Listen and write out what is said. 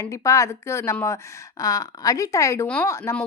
கண்டிப்பாக அதுக்கு நம்ம அடிக்ட் ஆகிடுவோம். நம்ம.